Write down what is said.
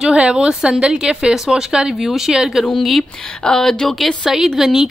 जो है वो संदल के फेस वॉश का रिव्यू शेयर करूंगी, जो कि सईद गनी।